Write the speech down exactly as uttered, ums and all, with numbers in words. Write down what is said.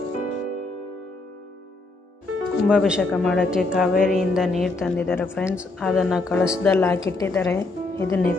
ಕುಂಭಾಭಿಷೇಕ ಮಾಡೋಕ್ಕೆ ಕಾವೇರಿಯಿಂದ ನೀರು ತಂದಿದ್ದಾರೆ ಫ್ರೆಂಡ್ಸ್. ಅದನ್ನು ಕಳಸದಲ್ಲಿ ಹಾಕಿಟ್ಟಿದ್ದಾರೆ. ಇದನ್ನೇ.